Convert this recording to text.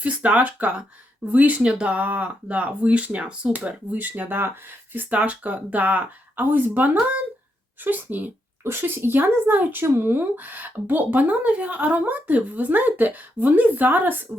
Фісташка, вишня, да, вишня, супер, вишня, да, фісташка, да. А ось банан, щось ні. Щось, я не знаю чому, бо бананові аромати, ви знаєте, вони зараз.